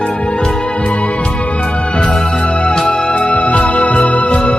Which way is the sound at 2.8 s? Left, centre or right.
Centre.